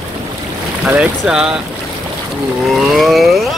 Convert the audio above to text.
Alexa.